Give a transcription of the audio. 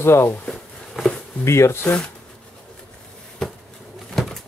Заказал берцы.